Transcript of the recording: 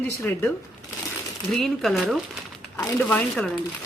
Red, green colour and wine colour అండి.